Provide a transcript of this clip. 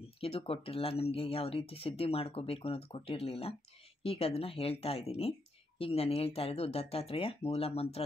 ಇದು ಕೊಟ್ಟಿರಲ್ಲ, ನಿಮಗೆ ಯಾವ ರೀತಿ ಸಿದ್ಧಿ ಮಾಡ್ಕೋಬೇಕು ಅನ್ನೋದು ಕೊಟ್ಟಿರಲಿಲ್ಲ. ಈಗ ಅದನ್ನು ಹೇಳ್ತಾ ಇದ್ದೀನಿ. ಈಗ ನಾನು ಹೇಳ್ತಾ ಇರೋದು ದತ್ತಾತ್ರೇಯ ಮೂಲ ಮಂತ್ರ.